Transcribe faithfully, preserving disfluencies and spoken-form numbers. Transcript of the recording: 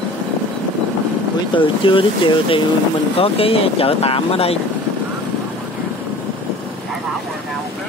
Buổi từ trưa đến chiều thì mình có cái chợ tạm ở đây.